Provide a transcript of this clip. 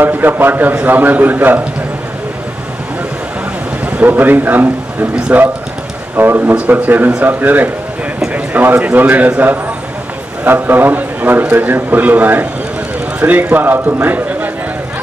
का party office Ramayan का opening हम MP साहब और म्यूनसिपल चेयरमैन साहब दे रहे, हमारे फ्लोर लीडर साहब, आप तमाम हमारे प्रेसिडेंट पूरे लोग आए। फिर एक बार आता हूँ मैं।